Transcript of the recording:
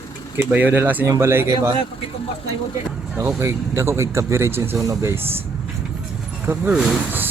Okay, bayo dala sa inyong balay kay ba? Dako kay coverage yung sunog, guys. Coverage.